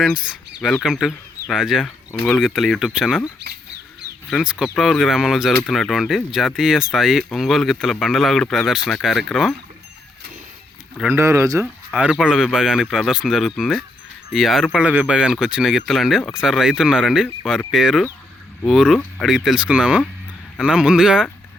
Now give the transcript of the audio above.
Friends, welcome to Raja Ongole గిత్తల YouTube channel. Friends, Koppravuru గ్రామంలో జరుగుతున్నటువంటి జాతీయ స్థాయి ఒంగోలు గిత్తల బండలాగుడు ప్రదర్శన కార్యక్రమం రెండవ రోజు ఆరుపళ్ళ విభాగానికి ప్రదర్శన జరుగుతుంది. ఈ ఆరుపళ్ళ విభాగానికి వచ్చిన గిత్తలండి. ఒకసారి రైతున్నారండి, వారి పేరు ఊరు అడిగి తెలుసుకుందాము. అన్న, ముందుగా